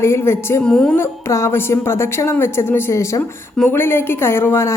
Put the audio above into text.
വെച്ച് 3 പ്രാവശ്യം പ്രദക്ഷിണം വെച്ചതിനു ശേഷം മുകളിലേക്ക് കയറുവാനായി.